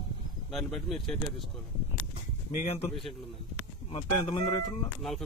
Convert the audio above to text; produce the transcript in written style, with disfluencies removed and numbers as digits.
దాన్ని బట్టి మీరు చర్య తీసుకోవాలి. మీకు ఎంత పేషెంట్లు ఉందండి? మొత్తం ఎంతమంది రైతులు ఉన్నారు? 40.